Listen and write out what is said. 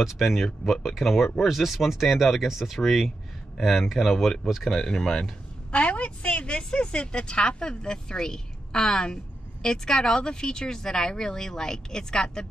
What's been your, what kind of, where does this one stand out against the three, and kind of what's kind of in your mind? I would say this is at the top of the three. It's got all the features that I really like. It's got the